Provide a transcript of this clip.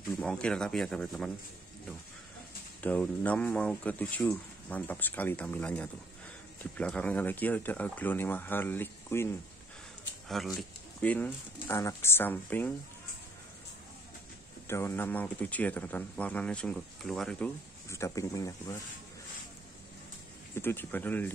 Belum ongkir tapi ya teman-teman. Tuh. Daun 6 mau ke 7, mantap sekali tampilannya tuh. Di belakangnya lagi ada Aglonema Harlequin. Harlequin anak samping, daun 6 mau ke 7 ya teman-teman. Warnanya sungguh keluar itu, sudah pink-pinknya keluar. Itu dibanderol.